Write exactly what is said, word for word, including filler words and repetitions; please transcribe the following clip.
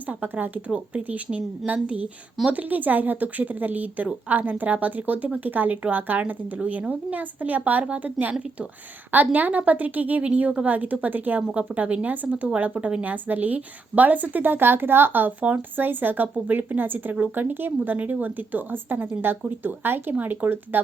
ಸ್ಥಾಪಕರಾಗಿದ್ದರು. ಪ್ರೀತೀಶ್ ನಂದಿ ಮೊದಲಿಗೆ ಜಾಹೀರಾತು ಕ್ಷೇತ್ರದಲ್ಲಿ ಇದ್ದರು. ಆ ನಂತರ ಪತ್ರಿಕೋದ್ಯಮಕ್ಕೆ ಕಾಲಿಟ್ಟರು. ಆ ಕಾರಣದಿಂದಲೂ ಏನೋ ವಿನ್ಯಾಸದಲ್ಲಿ ಅಪಾರವಾದ ಜ್ಞಾನವಿತ್ತು. ಆ ಜ್ಞಾನ ಪತ್ರಿಕೆಗೆ ವಿನಿಯೋಗವಾಗಿತ್ತು. ಪತ್ರಿಕೆಯ ಮುಖಪುಟ ವಿನ್ಯಾಸ ಮತ್ತು ಒಳಪುಟ ವಿನ್ಯಾಸದಲ್ಲಿ ಬಳಸುತ್ತಿದ್ದ ಕಾಗದ, ಫಾಂಟ್ ಸೈಜ್, ಕಪ್ಪು ಬಿಳುಪಿನ ಚಿತ್ರಗಳು ಕಣ್ಣಿಗೆ ಮುದ ನೀಡುವಂತಿತ್ತು. ಹೊಸತನದಿಂದ ಕೂಡಿತ್ತು. ಆಯ್ಕೆ ಮಾಡಿಕೊಳ್ಳುತ್ತಿದ್ದ.